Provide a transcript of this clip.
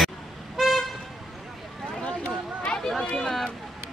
Sonakshi ma'am.